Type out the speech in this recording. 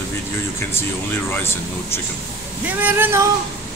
The video you can see only rice and no chicken. Hindi, meron oh.